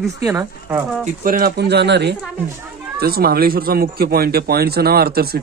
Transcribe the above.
दिसते ना, तिथपर्यंत आपण जाणार आहे. तोच महाबळेश्वरचा मुख्य पॉईंट आहे. पॉईंटचं नाव आर्थर सीट.